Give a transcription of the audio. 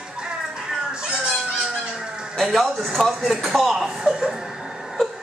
And y'all just caused me to cough.